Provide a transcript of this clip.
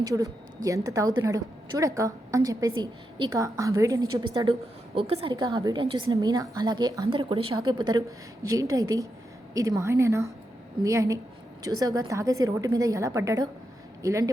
చూడు ఎంత తాగుతున్నాడో చూడక్క అని చెప్పేసి ఇక ఆ వీడియోని చూపిస్తాడు. ఒక్కసారిగా ఆ వీడియోని చూసిన మీనా అలాగే అందరూ కూడా షాక్ అయిపోతారు. ఏంట్రా ఇది? ఇది మా ఆయనేనా? మీ ఆయనే. చూసావుగా తాగేసి రోడ్డు మీద ఎలా పడ్డాడో. ఇలాంటి.